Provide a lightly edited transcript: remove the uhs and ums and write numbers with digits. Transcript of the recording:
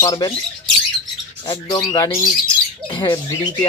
পারবেন। একদম running breeding pair.